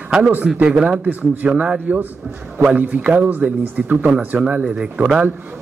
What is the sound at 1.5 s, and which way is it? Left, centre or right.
A man's voice, right.